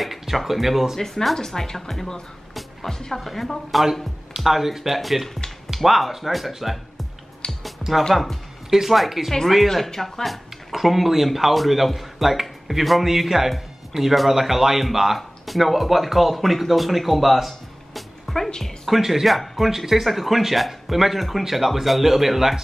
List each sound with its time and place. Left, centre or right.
0.0 s a sound: centre
0.5 s speech: centre
0.9 s speech: centre
2.5 s music: centre
3.2 s speech: centre
7.4 s music: centre
8.1 s music: centre
8.7 s speech: centre
9.3 s speech: centre
18.9 s speech: centre